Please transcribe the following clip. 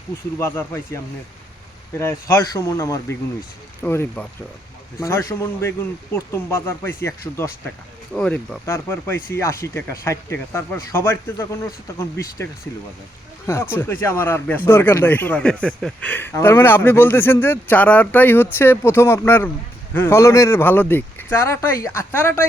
প্রচুর বাজার পাইছি, আপনার প্রায় 600 মন আমার বেগুন হয়েছে। ওরে বাপ রে বাপ। 600 মন বেগুন প্রথম বাজার পাইছি 110 টাকা। ওরে বাপ। তারপর পাইছি 80 টাকা, 60 টাকা। তারপর সবাইতে যখন উঠছে তখন 20 টাকা ছিল বাজার। তখন কইছি আমার আর বেচা লাগবে না, দরকার নাই। তোরা বেচ। আমার বেচা তার মানে আপনি হয়ে বলতেছেন যে চারাটাই হচ্ছে প্রথম আপনার ফলনের ভালো দিক। চারাটাই।